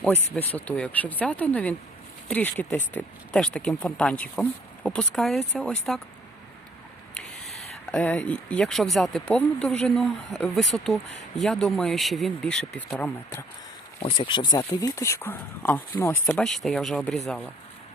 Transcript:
Ось висоту, якщо взяти, ну він трішки теж таким фонтанчиком опускається, ось так. Якщо взяти повну довжину, висоту, я думаю, що він більше 1,5 метра. Ось якщо взяти віточку, ну ось це, бачите, я вже обрізала.